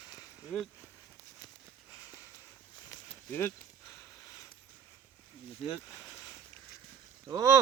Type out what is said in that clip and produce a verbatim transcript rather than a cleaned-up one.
ถึก ถึก ถึก โอ้